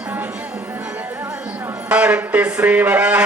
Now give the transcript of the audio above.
శ్రీవరాహ.